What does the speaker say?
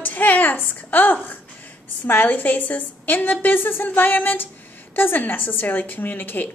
Grotesque. Ugh. Smiley faces in the business environment doesn't necessarily communicate.